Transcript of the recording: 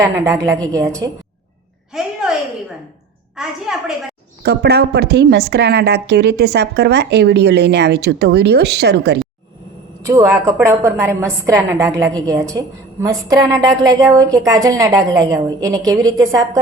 ડાઘ લાગી ગયા છે. હેલો એવરીવન, આજે આપણે કપડા ઉપરથી મસ્કરાના ડાઘ કેવી રીતે સાફ કરવા એ વિડીયો લઈને આવી છું, તો વિડીયો શરૂ કરીએ. જો, આ કપડા ઉપર મારે મસ્કરાના ડાઘ લાગી ગયા છે. મસ્કરાના ડાઘ લાગ્યા હોય કે કાજલના ડાઘ લાગ્યા હોય, એને કેવી રીતે સાફ